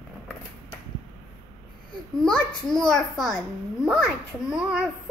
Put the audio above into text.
Much more fun, much more.